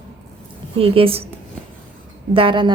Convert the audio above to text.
ಹೀಗೆ ದಾರನ.